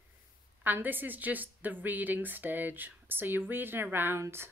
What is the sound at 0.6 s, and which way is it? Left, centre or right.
Speech, right.